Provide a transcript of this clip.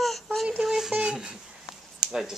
Let me do my thing. Like.